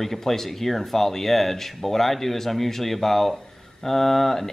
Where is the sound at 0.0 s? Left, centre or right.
Centre.